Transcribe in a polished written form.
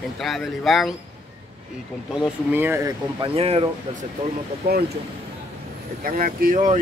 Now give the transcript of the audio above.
Entrada del Iván y con todos sus compañeros del sector Motoconcho. Están aquí hoy.